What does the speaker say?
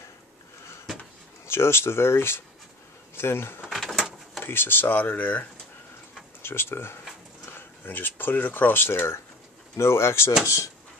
Just a very thin piece of solder there. And just put it across there. No excess.